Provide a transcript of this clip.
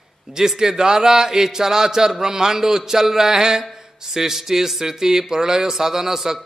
जिसके द्वारा ये चराचर ब्रह्मांडो चल रहे हैं। सृष्टि स्मृति प्रलय साधना।